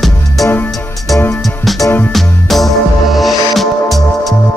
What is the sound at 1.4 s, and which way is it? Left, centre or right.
Music, centre.